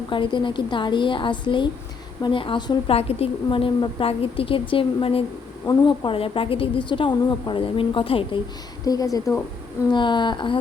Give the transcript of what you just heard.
গাড়িতে নাকি দাঁড়িয়ে আসলেই মানে আসল প্রাকৃতিক, মানে প্রাকৃতিকের যে মানে অনুভব করা যায়, প্রাকৃতিক দৃশ্যটা অনুভব করা যায়, মেন কথা এটাই, ঠিক আছে। তো।